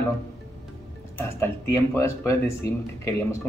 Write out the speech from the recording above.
Hasta el tiempo después decidimos que queríamos.